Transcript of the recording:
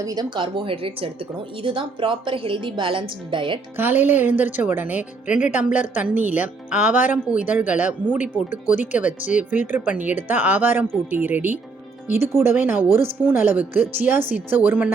Carbohydrates எடுத்துக்கணும். இதுதான் proper healthy balanced diet. காலையில் எழுந்திரிச்ச உடனே 2 டம்ளர் தண்ணியில் ஆவாரம் பூ இதழ்களை மூடி போட்டு கொதிக்க வச்சு ஃபில்டர் பண்ணி எடுத்தால் ஆவாரம் பூ டீ ரெடி. இது கூடவே நான் 1 ஸ்பூன் அளவுக்கு சியா சீட்ஸை 1 மணி.